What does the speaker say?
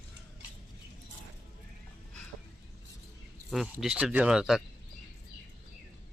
Disturb দিও না, থাক।